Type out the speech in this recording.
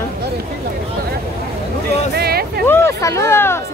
Saludos.